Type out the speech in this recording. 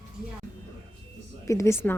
Підвісна.